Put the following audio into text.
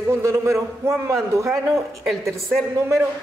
Segundo número, Juan Mandujano. El tercer número,